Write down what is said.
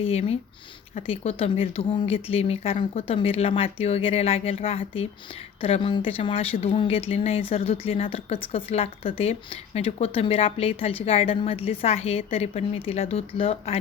आहे मी. आता ही कोथिंबीर धुवून घेतली मी, कारण कोथिंबीरला माती वगैरे लागेल राहते, तर मग त्याच्यामुळे अशी धुवून घेतली. नाही जर धुतली ना तर कचकच लागतं ते. म्हणजे कोथिंबीर आपल्या इथालची गार्डनमधलीच आहे, तरी पण मी तिला धुतलं. आणि